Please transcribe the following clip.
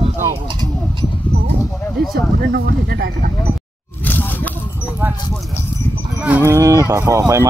ได้ส่งได้นอนที่จะได้ก็ได้ ฝาคอไฟไหม้